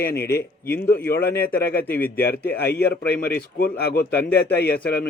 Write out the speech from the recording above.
ನೀಡಿ ಇಂದು 7ನೇ ತರಗತಿ ವಿದ್ಯಾರ್ಥಿ higher primary school ಹಾಗೂ ತಂದೆ ತಾಯಿ ಹೆಸರನ್ನು.